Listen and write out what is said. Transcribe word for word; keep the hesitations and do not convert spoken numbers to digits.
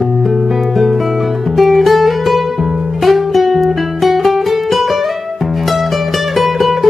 (no speech)